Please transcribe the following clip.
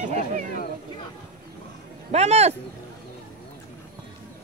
¡Vamos!